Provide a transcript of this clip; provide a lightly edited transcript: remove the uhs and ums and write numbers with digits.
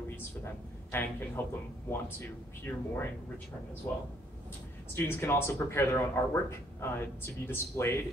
Release for them and can help them want to hear more and return as well. Students can also prepare their own artwork to be displayed.